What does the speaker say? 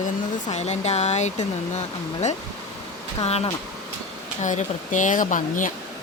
സൈലന്റായിട്ട് നിന്ന് നമ്മൾ കാണണം. അതൊരു പ്രത്യേക ഭംഗിയാണ്.